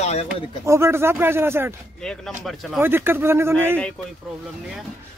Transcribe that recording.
कोई दिक्कत। ऑपरेटर साहब क्या चला सेट? एक नंबर चला, कोई दिक्कत परेशानी तो नहीं आई? नहीं, कोई प्रॉब्लम नहीं है।